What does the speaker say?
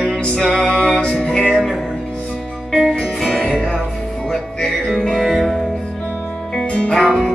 Saws and hammers for half of what they're worth. I